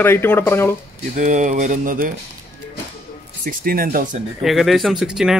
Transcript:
റേറ്റും കൂടെ പറഞ്ഞോളൂ. ഇത് വരുന്നത് 69,000. ഏകദേശം 69.